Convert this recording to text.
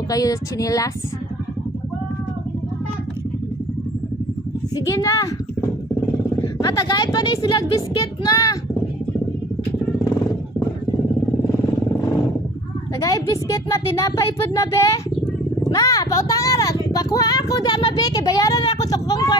Kayo chinilas. Sige na. Matagay pa ni sila biscuit na. Tagay biscuit ma, tinapay pud ma be. Ma, pautangan ra. Pakuha ako da ma be kay bayaran ako to kong.